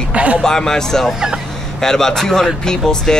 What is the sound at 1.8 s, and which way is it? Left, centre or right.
Speech, centre.